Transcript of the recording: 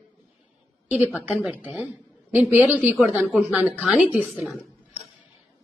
ఇవి పక్కన పెడితే నేను పేర్లు తీయకూడదు అనుకుంటున్నాను, కానీ తీస్తున్నాను.